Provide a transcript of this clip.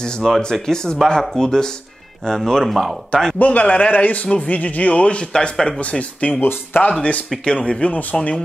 Slots aqui, esses barracudas normal, tá? Bom, galera, era isso no vídeo de hoje, tá? Espero que vocês tenham gostado desse pequeno review. Não sou nenhum